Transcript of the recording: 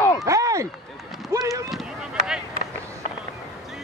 Hey! What are you looking?